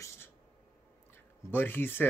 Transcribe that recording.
But he said.